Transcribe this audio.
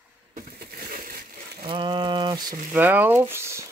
Some valves.